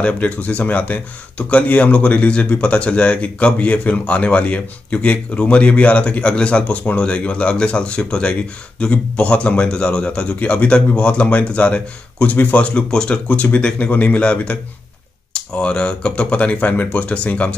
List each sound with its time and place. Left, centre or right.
0.0 s speech: left
12.4 s speech: left
12.6 s speech: centre
13.3 s speech: left
13.6 s speech: left